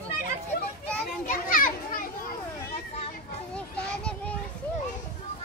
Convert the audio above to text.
Çocuklar da benziyor.